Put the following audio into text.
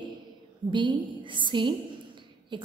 B, C.